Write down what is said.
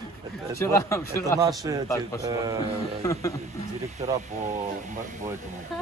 Вчера Это наши так пошло. Директора по этому.